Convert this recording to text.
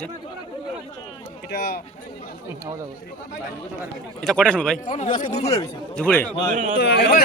এটা কটার সময় ভাই? দুপুরে।